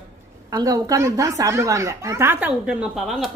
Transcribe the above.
அங்கே உட்காந்துட்டு தான் சாப்பிடுவாங்க. தாத்தா விட்டுமாப்பா, வாங்கப்பா.